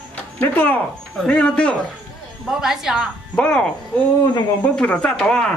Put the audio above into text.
Neb tuaj los? Neb nyob twg? Npaub los? Ub, zoo nkaus npaub pw tom txaj tod.